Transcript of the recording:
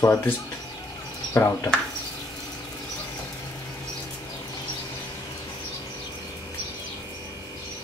स्वादिष्ट पराठा।